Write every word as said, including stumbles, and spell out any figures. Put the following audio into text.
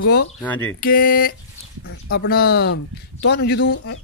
ہاں جی۔ کہ اپنا تہانوں جدوں۔